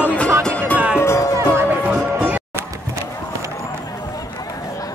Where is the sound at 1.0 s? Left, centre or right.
Left.